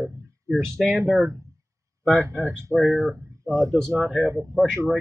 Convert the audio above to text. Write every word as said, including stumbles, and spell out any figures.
Your standard backpack sprayer uh, does not have a pressure